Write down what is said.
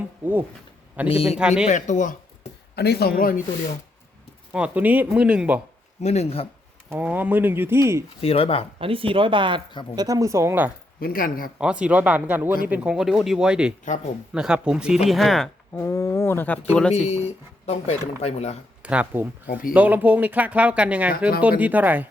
อู้อันนี้จะเป็นคันนี้ มีแปดตัว อันนี้200มีตัวเดียว อ๋อตัวนี้มือหนึ่งบ่ มือหนึ่งครับ อ๋อมือหนึ่งอยู่ที่ 400 บาท อันนี้ 400 บาท ครับผม แล้วถ้ามือสองล่ะ เหมือนกันครับ อ๋อ 400 บาทเหมือนกันอู้อันนี้เป็นของ Audio Device ดิ ครับผม นะครับผมซีรีส์5โอ้นะครับตัวละสิ มีต้องแปดแต่มันไปหมดแล้วครับ ครับผม ของพี่ ดอกลำโพงนี่คละเคล้ากันยังไง เริ่มต้นที่เท่าไหร่